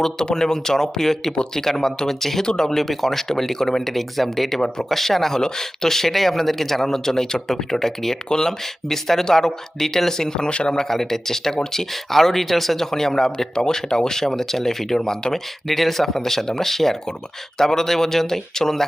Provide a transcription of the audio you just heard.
গুরুত্বপূর্ণ এবং জনপ্রিয় একটি পত্রিকার মাধ্যমে যেহেতু ডব্লিউপি কনস্টেবল রিক্রুটমেন্টের এক্সাম ডেট এবার প্রকাশ্যে আনা হলো, তো সেটাই আপনাদেরকে জানানোর জন্য এই ছোট্ট ভিডিওটা ক্রিয়েট করলাম। বিস্তারিত আরও ডিটেলস ইনফরমেশন আমরা কালেক্টের চেষ্টা করছি। আরও ডিটেলসে যখনই আমরা আপডেট পাবো, সেটা অবশ্যই আমাদের চ্যানেলের ভিডিওর মাধ্যমে ডিটেলস আপনাদের সাথে আমরা শেয়ার করবো। তারপরে তো এই পর্যন্তই, চলুন।